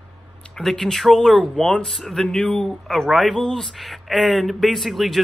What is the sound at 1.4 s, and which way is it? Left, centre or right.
Speech, left.